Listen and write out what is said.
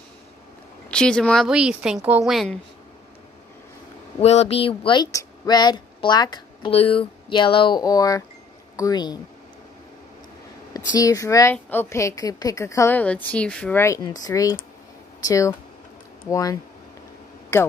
Choose a marble you think will win. Will it be white, red, black, blue, yellow, or green? Let's see if you're right. Oh, pick a color. Let's see if you're right in 3, 2, 1, go.